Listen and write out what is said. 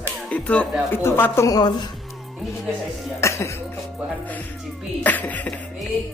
Itu patung, Mas. Ini juga saya sediakan untuk bahan mencicipi. Nanti.